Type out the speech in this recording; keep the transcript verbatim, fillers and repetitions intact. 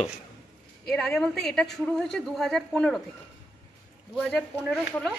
এর আগে বলতে এটা শুরু হয়েছে দু হাজার পনেরো থেকে, দু হাজার পনেরো ষোলো।